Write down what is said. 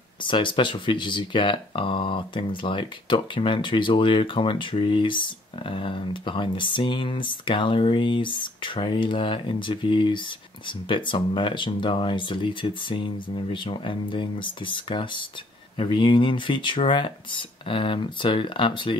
So special features you get are things like documentaries, audio commentaries, and behind the scenes, galleries, trailer, interviews, some bits on merchandise, deleted scenes and original endings discussed, a reunion featurette. So absolutely